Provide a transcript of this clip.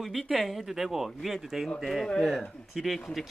밑에 해도 되고 위에 해도 되는데 예. 뒤에 이제.